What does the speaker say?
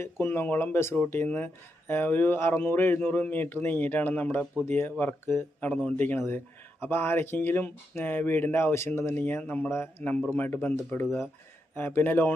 Kunnamkulam bus റൂട്ടിൽ നിന്ന് ഒരു 600-700 മീറ്റർ നീങ്ങിയിട്ടാണ് നമ്മുടെ പുതിയ വർക്ക് നടന്നുകൊണ്ടിരിക്കുന്നത്. അപ്പോൾ ആർക്കെങ്കിലും വീടിന്റെ ആവശ്യമുണ്ടെന്നുണ്ടെങ്കിൽ നമ്മുടെ നമ്പറുമായിട്ട് ബന്ധപ്പെടുക. പിന്നെ ലോൺ.